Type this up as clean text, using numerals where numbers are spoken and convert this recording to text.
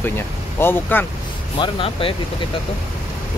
Tipenya. Oh bukan, kemarin apa ya tipe kita tuh?